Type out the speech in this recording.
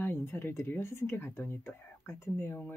인사를 드리려 스승께 갔더니 똑같은 내용을.